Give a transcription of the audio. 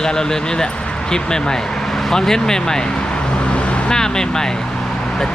กันเร็วๆนี้แหละ คลิปใหม่ๆ คอนเทนต์ใหม่ๆ หน้าใหม่ๆแต่